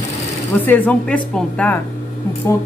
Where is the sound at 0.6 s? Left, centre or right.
Centre.